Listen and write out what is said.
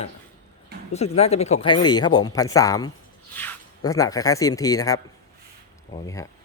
รู้สึกน่าจะเป็นของแคงหลีครับผม1,300ลักษณะคล้ายๆ CMT นะครับ โอ้นี่ฮะ